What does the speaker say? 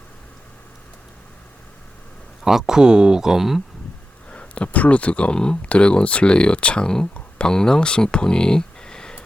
아쿠검, 플루드검, 드래곤 슬레이어 창, 방랑 심포니.